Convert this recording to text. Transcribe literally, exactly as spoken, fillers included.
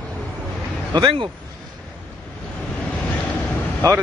No tengo. Ahora.